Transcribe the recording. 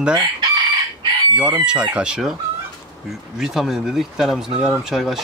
Yarım çay kaşığı. Vitamini dedik. Tenemizde yarım çay kaşığı.